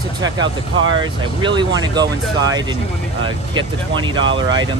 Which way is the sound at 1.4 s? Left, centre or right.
Centre.